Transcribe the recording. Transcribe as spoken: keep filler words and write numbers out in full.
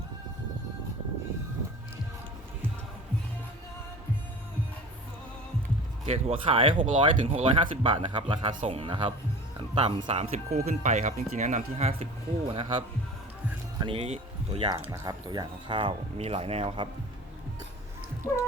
เกรดหัวขาย หกร้อยถึงหกร้อยห้าสิบ บาทนะครับ ราคาส่งนะครับขั้นต่ำสามสิบ คู่ขึ้นไปครับ จริงๆแนะนำที่ ห้าสิบ คู่นะครับ อันนี้ตัวอย่างนะครับ ตัวอย่างคร่าวๆมีหลายแนวครับ